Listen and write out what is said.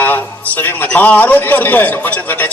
सभेमध्ये हा आरोप करतोय. बचत गटाचे.